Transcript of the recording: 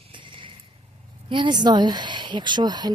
Я не знаю, якщо.